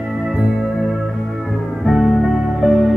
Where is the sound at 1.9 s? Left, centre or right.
Centre.